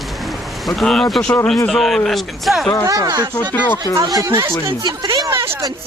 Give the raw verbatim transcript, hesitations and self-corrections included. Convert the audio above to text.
А то вона то, що організовує. Мешканців? Так, так, тих от трьох е, Але що куплені. Мешканців, три мешканці.